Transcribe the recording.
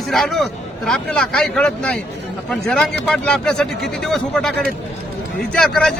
राहिलो तर आपल्याला काही कळत नाही. पण जरांगे पाटील आपल्यासाठी किती दिवस उभं टाकायले विचार करायची.